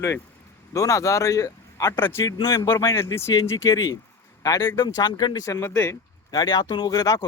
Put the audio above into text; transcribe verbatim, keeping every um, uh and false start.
दोन हजार अठराची November महिन्यातली C N G carry. गाडी एकदम छान कंडिशनमध्ये. गाडी आतून वगैरे दाखव.